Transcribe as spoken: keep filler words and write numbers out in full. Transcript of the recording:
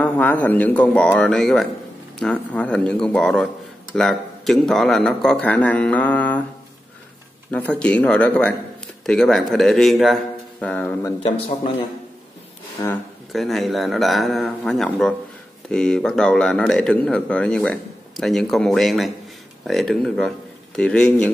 Hóa thành những con bọ rồi đây các bạn. Đó, hóa thành những con bọ rồi là chứng tỏ là nó có khả năng nó nó phát triển rồi đó các bạn. Thì các bạn phải để riêng ra và mình chăm sóc nó nha. À, cái này là nó đã hóa nhộng rồi thì bắt đầu là nó đẻ trứng được rồi đó nha các bạn. Đây những con màu đen này đẻ trứng được rồi. Thì riêng những